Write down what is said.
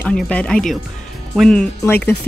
On your bed? I do. When like the